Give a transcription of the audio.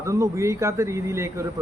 അതൊന്നും ഉപയോഗിക്കാത്ത രീതിയിലേക്ക് ഒരു